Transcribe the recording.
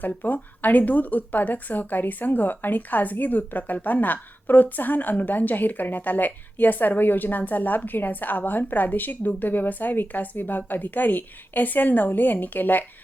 प्रकल्प आणि दूध उत्पादक सहकारी संघ आणि खासगी दूध प्रकल्पांना प्रोत्साहन अनुदान जाहीर करण्यात आलंय. या सर्व योजनांचा लाभ घेण्याचं आवाहन प्रादेशिक दुग्ध व्यवसाय विकास विभाग अधिकारी SL Navale यांनी केलंय.